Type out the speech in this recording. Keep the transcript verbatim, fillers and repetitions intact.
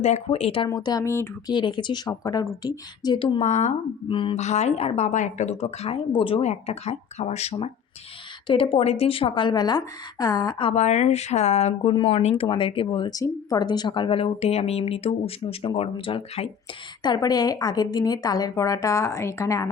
দেখো, এটার মধ্যে আমি ঢুকিয়ে রেখেছি সব কটা রুটি, যেহেতু মা, ভাই আর বাবা একটা দুটো খায়, বোঝো একটা খায় খাওয়ার সময়। তো এটা পরের দিন সকালবেলা, আবার গুড মর্নিং তোমাদেরকে বলছি। পরের দিন সকালবেলা উঠে আমি এমনিতেও উষ্ণ উষ্ণ গরম জল খাই। তারপরে আগের দিনে তালের বড়াটা এখানে আনা।